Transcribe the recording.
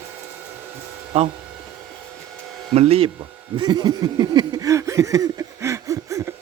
เอ้า มันรีบบ่